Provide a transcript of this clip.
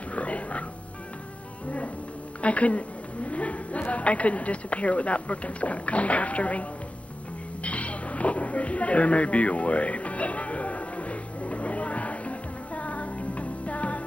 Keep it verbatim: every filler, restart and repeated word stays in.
I couldn't... I couldn't disappear without Brooke and Scott coming after me. There may be a way.